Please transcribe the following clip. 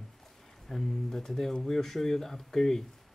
And today we'll show you the upgrade.